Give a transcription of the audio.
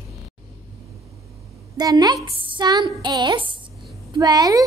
The next sum is 12.